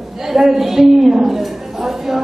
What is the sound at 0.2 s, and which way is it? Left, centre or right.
A woman's voice, centre.